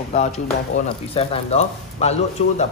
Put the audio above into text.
ដល់ជូនបងប្អូនពិសេសតែម្ដងបាទលក់ជូនតែ។